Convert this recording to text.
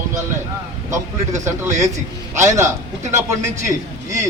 కంప్లీట్గా central AC. ఆయన పుట్టినప్పటి నుంచి ఈ